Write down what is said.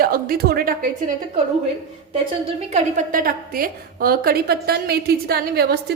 अगदी थोडे टाकायचे, नाही तर कडू होईल. त्याच्यानंतर मी कढीपत्ता टाकते. कढीपत्ता आणि मेथीचे दाणे व्यवस्थित.